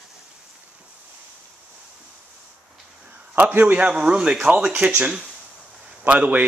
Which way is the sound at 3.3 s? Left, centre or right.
Right.